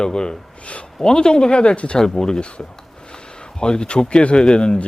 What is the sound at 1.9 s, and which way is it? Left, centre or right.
Speech, centre.